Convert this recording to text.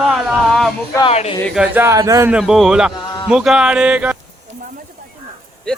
मुकाडे गजानन बोला मुकाडे.